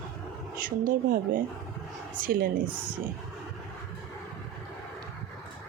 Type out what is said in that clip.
সুন্দরভাবে ছিলে নিচ্ছি।